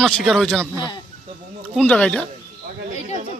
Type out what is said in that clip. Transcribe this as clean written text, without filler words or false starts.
শিকার হয়েছেন আপনারা? কোন জায়গায় এটা? এটা হচ্ছে।